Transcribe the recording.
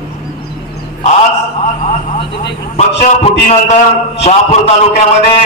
आज पक्ष फुटीनंतर शहापूर तालुक्यामध्ये.